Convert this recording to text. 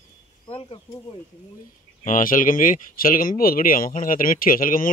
पल का खूब हुई थी मूली। हाँ, शलगम भी बहुत बढ़िया, मखन खातर मीठी हो शलगम।